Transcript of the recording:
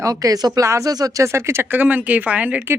Okay, so palazzos వచ్చేసరికి చక్కగా మనకి 500కి.